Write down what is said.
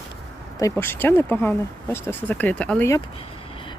Та й пошиття непогане, бачите, все закрите. Але я б